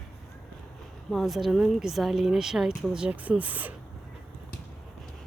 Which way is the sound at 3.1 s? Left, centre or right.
Right.